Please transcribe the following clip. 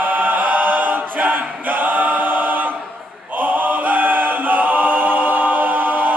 Jungle, all alone.